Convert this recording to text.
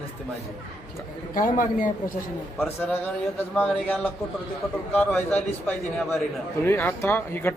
नसते माझी. काय मागणी आहे प्रशासनाला? प्रशासनाकडे एकच मागणी की यांना कठोर ते कठोर कारवाई झालीच पाहिजे या बारीनं. तुम्ही आता ही घटना.